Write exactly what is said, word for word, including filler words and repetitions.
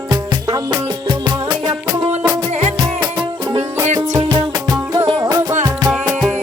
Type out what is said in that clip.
আমি তোমায় আপন জেনে নিয়েছি।